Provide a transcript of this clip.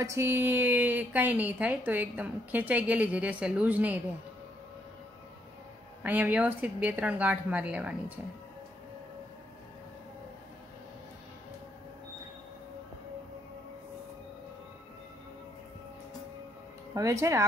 પછી કંઈ નહીં થાય, તો એકદમ ખેંચાઈ ગયેલી જ રહેશે, લૂઝ નહીં રહે. અહીંયા વ્યવસ્થિત 2-3 ગાંઠ મારી લેવાની છે. હવે છે ને.